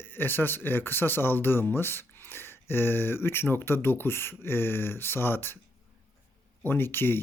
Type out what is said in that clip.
Esas kısas aldığımız 3.9 saat 12.